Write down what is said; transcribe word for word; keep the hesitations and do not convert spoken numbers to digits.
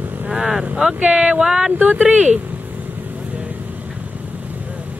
Bentar. Oke, one, two, three.